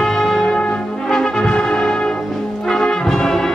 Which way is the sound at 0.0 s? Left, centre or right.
Centre.